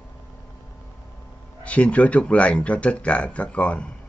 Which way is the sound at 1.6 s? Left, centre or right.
Centre.